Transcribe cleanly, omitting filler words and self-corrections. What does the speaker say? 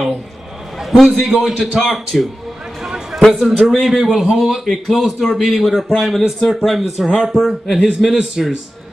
Who's he going to talk to? President Uribe will hold a closed-door meeting with our Prime Minister, Prime Minister Harper, and his ministers.